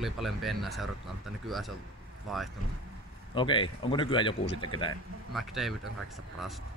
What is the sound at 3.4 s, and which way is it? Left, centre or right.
Speech, centre.